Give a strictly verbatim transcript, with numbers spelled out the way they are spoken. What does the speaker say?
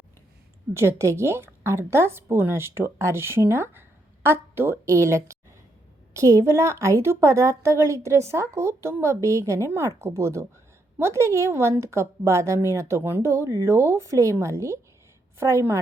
ಜೊತೆಗೆ ಅರ್ಧ ಸ್ಪೂನಷ್ಟು ಅರಿಶಿಣ, ಹತ್ತು ಏಲಕ್ಕಿ. ಕೇವಲ ಐದು ಪದಾರ್ಥಗಳಿದ್ದರೆ ಸಾಕು, ತುಂಬ ಬೇಗನೆ ಮಾಡ್ಕೋಬೋದು. ಮೊದಲಿಗೆ ಒಂದು ಕಪ್ ಬಾದಾಮಿನ ತಗೊಂಡು ಲೋ ಫ್ಲೇಮಲ್ಲಿ ಫ್ರೈ ಮಾಡಿ.